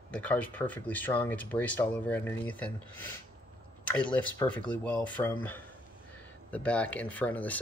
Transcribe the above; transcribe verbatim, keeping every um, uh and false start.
The car's perfectly strong. It's braced all over underneath, and it lifts perfectly well from the back and front of the